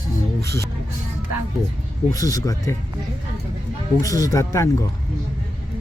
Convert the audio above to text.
옥수수 따고 옥수수 같아. 옥수수 다 딴 거.